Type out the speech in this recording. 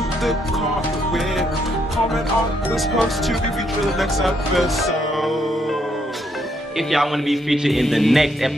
The comment winner. Comment on this post to be featured in the next episode. If y'all want to be featured in the next episode.